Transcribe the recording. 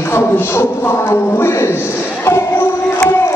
Cup final winners.